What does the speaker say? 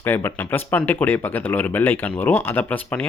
Subscribe பட்டனை press பண்ணிட்டு கூடிய பக்கத்தில் ஒரு பெல் ஐக்கான் வரும், அதை ப்ரெஸ் பண்ணி.